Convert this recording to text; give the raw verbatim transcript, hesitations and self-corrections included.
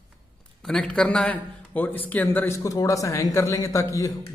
Connect करना है और इसके अंदर इसको थोड़ा सा हैंग कर लेंगे ताकि ये।